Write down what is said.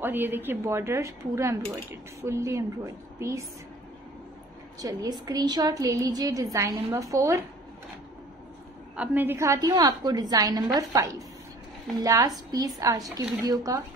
और ये देखिए बॉर्डर पूरा embroidered, fully embroidered piece. चलिए स्क्रीनशॉट ले लीजिए डिजाइन नंबर 4। अब मैं दिखाती हूँ आपको design number 5, last piece आज की वीडियो का।